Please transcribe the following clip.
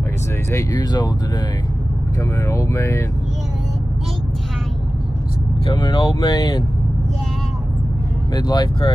Like I said, he's 8 years old today. Becoming an old man. Yeah, 8 times. Becoming an old man. Yes. Midlife crisis.